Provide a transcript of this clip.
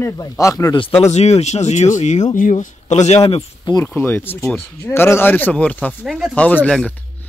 اکھ مِنٹ حظ، تَلہٕ حظ یِیِو، یہِ چھُنہٕ حظ یِیِو، یِیِو۔ تَلہٕ حظ یہِ ہاو مےٚ پوٗرٕ کھُلٲیِتھ، پوٗرٕ۔ کر حظ عارف صٲب ہورٕ تھپھ۔ ہاو حظ لینٛگتھ۔